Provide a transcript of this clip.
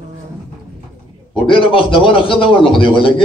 خو ډېره بختوره ښځه وه، نو خو دې ولګېده.